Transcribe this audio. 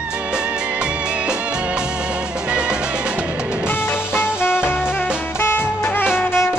(no speech)